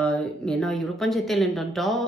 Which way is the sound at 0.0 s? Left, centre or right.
Centre.